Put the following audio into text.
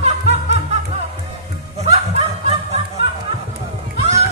(no speech)